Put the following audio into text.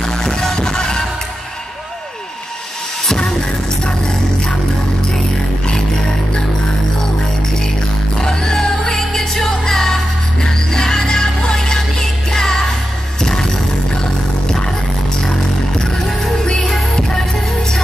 홀로인 게 좋아. 난 나다워야 니까. 자유로운 바람처럼 구름 위에 별들처럼.